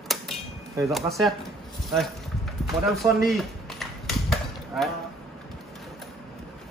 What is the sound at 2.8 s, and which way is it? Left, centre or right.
Chop, centre.